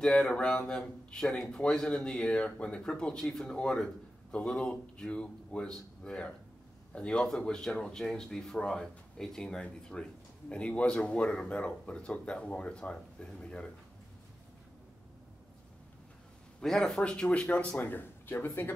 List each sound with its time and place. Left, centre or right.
0.0 s speech: centre
16.6 s speech: centre
17.7 s speech: left